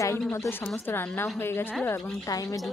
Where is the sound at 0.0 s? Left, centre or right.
Left.